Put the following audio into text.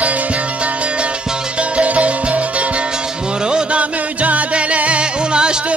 Muru'da mücadele ulaştı.